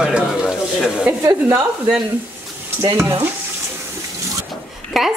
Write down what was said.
If there's enough, then you know. Can I